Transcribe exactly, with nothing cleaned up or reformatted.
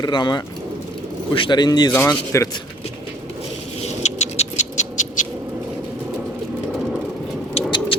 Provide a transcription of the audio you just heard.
Ama kuşlar indiği zaman tırt.